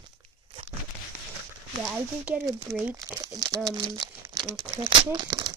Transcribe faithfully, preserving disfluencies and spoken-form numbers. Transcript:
Yeah, I did get a break um on Christmas.